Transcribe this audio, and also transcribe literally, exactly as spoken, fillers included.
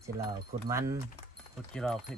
จิเราขุดมัน ขุดจิรอขึ้น.